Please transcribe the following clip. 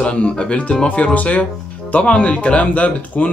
قابلت المافيا الروسية؟ طبعا الكلام ده بتكون.